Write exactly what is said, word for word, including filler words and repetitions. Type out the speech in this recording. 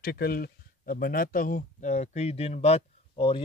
Practical बनाता हूँ कई दिन बाद। और।